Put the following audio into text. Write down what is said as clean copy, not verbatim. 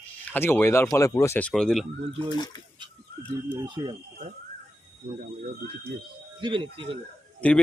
আজকে ওয়েদার ফলে পুরো শেষ করে দিল। বলছি ওই এসে যাবো কোথায়? কোনটা আমরা যাবো? বিটিপিএস। ত্রিবেণী, ত্রিবেণী। ত্রিবেণী।